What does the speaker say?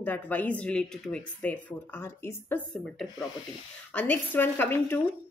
That y is related to x, therefore R is a symmetric property. And next one, coming to